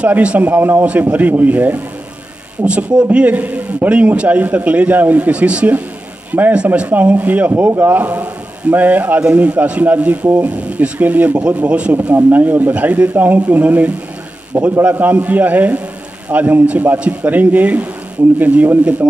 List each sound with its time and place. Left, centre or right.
0.0 s a man's voice: right
0.5 s a man's voice: right
2.6 s a man's voice: right
12.1 s a man's voice: right
12.7 s a man's voice: right